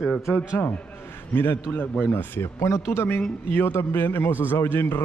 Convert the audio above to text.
Chao, chao. Mira tú, bueno, así es. Bueno, tú también y yo también hemos usado jean.